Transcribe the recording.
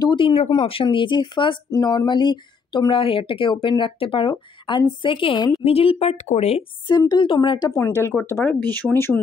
2-3 রকম অপশান দিয়েছি। First, normally তোমরা হেয়ারটাকে ওপেন রাখতে পারো, and second, middle part করে সিম্পল তোমরা একটা পনিটেল করতে পারো, ভীষণই সুন্দর।